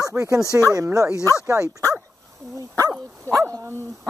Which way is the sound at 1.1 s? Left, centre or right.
Left.